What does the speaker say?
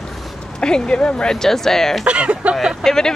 I can give him red chest hair. Even if